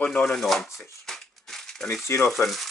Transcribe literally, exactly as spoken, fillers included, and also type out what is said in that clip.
Euro neunundneunzig. Dann ist hier noch so ein